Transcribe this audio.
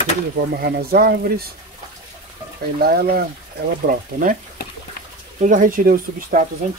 Eu vou amarrar nas árvores. Aí lá ela brota, né? Eu já retirei os substratos antigos.